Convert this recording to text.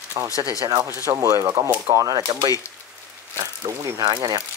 Có hộp xích thì sẽ nó hộp xích số 10 và có một con đó là chấm bi. Đúng lim thái nha anh em.